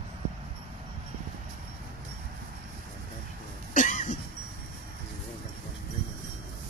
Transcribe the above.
Даша.